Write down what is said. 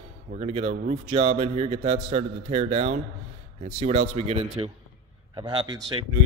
We're gonna get a roof job in here, get that started to tear down, and see what else we get into. Have a happy and safe New Year.